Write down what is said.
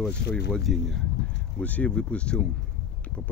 Свои владения. Гусей выпустил по.